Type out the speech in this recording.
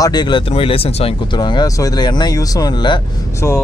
ஆர்டிஏக்கில் எடுத்துன்னு போய் லைசன்ஸ் வாங்கி கொடுத்துருவாங்க. ஸோ இதில் என்ன யூஸும் இல்லை. ஸோ.